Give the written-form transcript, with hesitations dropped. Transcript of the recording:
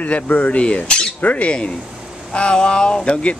That bird is. He's pretty, ain't he? Oh, Don't get